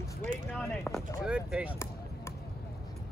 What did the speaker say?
Waiting on it. Good patience.